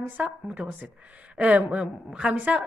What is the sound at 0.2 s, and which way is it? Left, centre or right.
A woman's voice, right.